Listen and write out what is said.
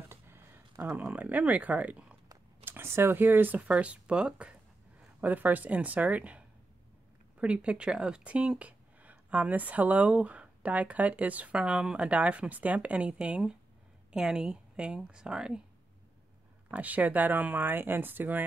On my memory card. So here is the first book, or the first insert. Pretty picture of Tink. This hello die cut is from a die from Stamp Anniething. Anything, sorry. I shared that on my Instagram.